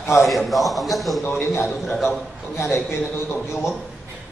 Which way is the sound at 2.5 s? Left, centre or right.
Left.